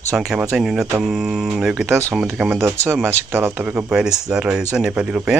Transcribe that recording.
सङ्ख्यामा चाहिँ न्यूनतम योग्यता सम्बन्धित काममा दक्ष, मासिक तलब तपाईँको 42,000 रहेछ नेपाली रुपियाँ।